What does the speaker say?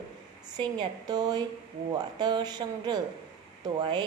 Sinh nhật tôi, 我的生日. Tuổi.